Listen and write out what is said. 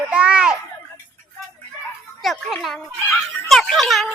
ได้ จบแค่นั้น จบแค่นั้น